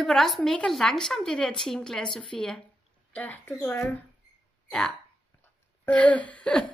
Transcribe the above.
Det var da også mega langsomt, det der timeglas, Sofia. Ja, det gør jeg. Ja.